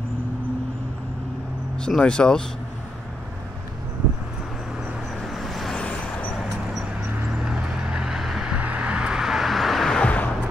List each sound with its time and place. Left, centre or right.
1.8 s speech: centre
5.2 s vehicle: centre
5.8 s vehicle: centre
6.7 s vehicle: centre
8.5 s vehicle: centre
10.0 s music: left